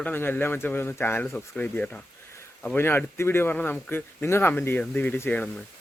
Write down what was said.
നിങ്ങൾ എല്ലാ മച്ചന്മാരും ഒന്ന് ചാനൽ സബ്സ്ക്രൈബ് ചെയ്യട്ടാ. അപ്പോൾ ഇനി അടുത്ത വീഡിയോ പറഞ്ഞാൽ നമുക്ക് നിങ്ങൾ കമൻറ്റ് ചെയ്യുക എന്ത് വീഡിയോ ചെയ്യണമെന്ന്.